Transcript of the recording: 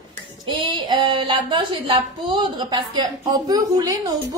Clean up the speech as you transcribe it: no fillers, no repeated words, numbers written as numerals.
Et là-dedans, j'ai de la poudre parce qu'on peut rouler nos bouts.